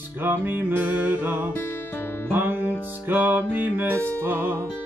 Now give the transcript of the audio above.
Skal mi møta, og mangt skal mi mestra.